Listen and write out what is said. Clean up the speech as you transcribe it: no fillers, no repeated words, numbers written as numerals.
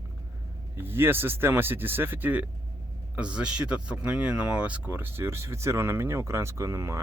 Є система City Safety, защита от столкновения на малой скорости. Русифицироване меню, українського немає.